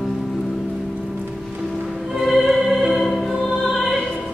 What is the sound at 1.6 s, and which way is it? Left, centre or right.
Music, centre.